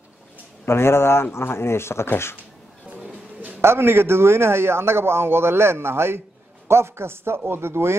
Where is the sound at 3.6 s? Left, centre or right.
Right.